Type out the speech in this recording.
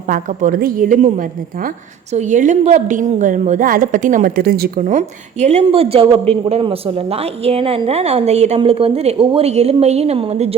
பார்க்க போகிறது எலும்பு மருந்து தான். ஸோ எலும்பு அப்படிங்கும்போது அதை பற்றி நம்ம தெரிஞ்சுக்கணும். எலும்பு ஜவ் அப்படின்னு கூட நம்ம சொல்லலாம். ஏன்னா அந்த நம்மளுக்கு வந்து ஒவ்வொரு எலும்பையும் நம்ம வந்து